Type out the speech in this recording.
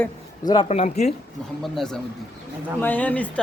হুজুর, আপনার নাম কি? Mohammad Nizamuddin. My name is.